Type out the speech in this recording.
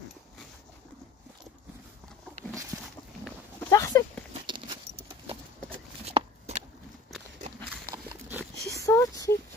Daxi. She's so cheeky.